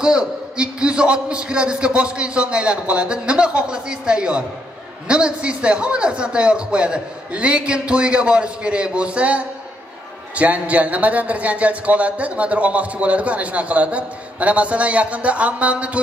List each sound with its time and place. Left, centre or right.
0.0 s a man's voice: centre